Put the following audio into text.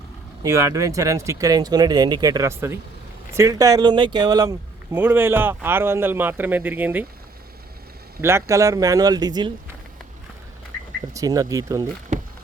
ఇవి అడ్వెంచర్ అని sticker వేయించుకునేది, indicator వస్తుంది. సిల్ టైర్లు ఉన్నాయి. కేవలం 3600 మాత్రమే తిరిగింది. Black colour, manual, diesel. చిన్న గీత ఉంది.